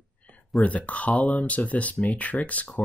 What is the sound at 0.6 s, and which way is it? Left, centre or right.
Speech, left.